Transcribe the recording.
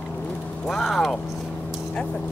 Wow. That's a